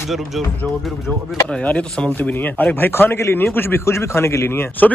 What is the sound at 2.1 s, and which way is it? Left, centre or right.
A man's voice, left.